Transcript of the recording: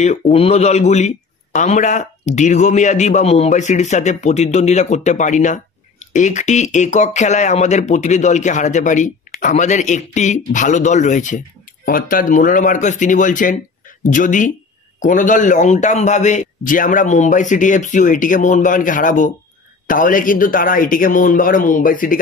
অন্য দলগুলি আমরা দীর্ঘমেয়াদী বা মুম্বাই সিটির সাথে প্রতিদ্বন্দ্বিতা করতে পারি না। একটি একক খেলায় আমাদের প্রতিটি দলকে হারাতে পারি। আমাদের একটি ভালো দল রয়েছে। অর্থাৎ মানোলো মার্কেজ তিনি বলছেন, যদি কোনো দল লং টার্ম ভাবে যে আমরা মুম্বাই সিটি এফসি ও এটিকে মোহনবাগানকে হারাবো, তাহলে কিন্তু তারা এটিকে মোহনবাগান ও মুম্বাই সিটিকে।